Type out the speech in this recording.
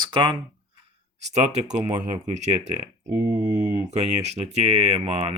Скан. Статику можна включити. У, звісно, тема.